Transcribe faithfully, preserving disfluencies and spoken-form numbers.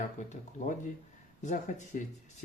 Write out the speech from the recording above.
Дякуйте колоді, захистіть.